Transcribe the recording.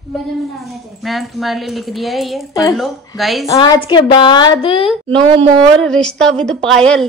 मुझे मनाने दे। मैं तुम्हारे लिए लिख दिया है, ये पढ़ लो गाइस। आज के बाद नो मोर रिश्ता विद पायल।